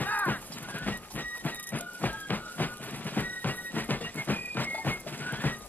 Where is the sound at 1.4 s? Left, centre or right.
Left.